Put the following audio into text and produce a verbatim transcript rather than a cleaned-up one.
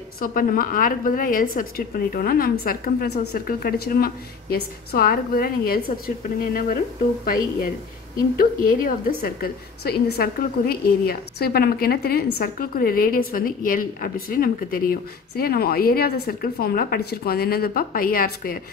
So அப்போ நம்ம ஆருக்கு பதிலாக எல் சப்ஸ்டியூட் பண்ணிட்டோம்னா நம்ம circumference of circle கிடச்சிருமா? S. So ஆருக்கு பதிலாக நீங்கள் எல் சப்ஸ்டியூட் பண்ணுங்க, என்ன வரும்? Two pi L into area of the circle. So இந்த சர்க்கிளுக்குரிய ஏரியா. ஸோ இப்போ நமக்கு என்ன தெரியும்? இந்த சர்க்கிளுக்குரிய ரேடியஸ் வந்து எல் அப்படின்னு சொல்லி நமக்கு தெரியும், சரியா? நம்ம area of the circle formula படிச்சிருக்கோம். அது என்னதுப்பா? Pi r square.